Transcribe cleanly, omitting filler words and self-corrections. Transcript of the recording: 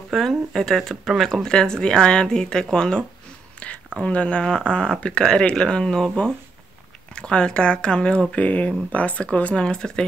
Open, e ta e prome competencia di aña di taekwondo, unda nan a aplica e reglanan nobo, cual ta cambia hopi basta cos nan estrategia.